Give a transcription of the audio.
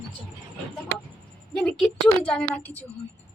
দেখো, জানি কিচ্ছুই জানে না, কিছু হয় না।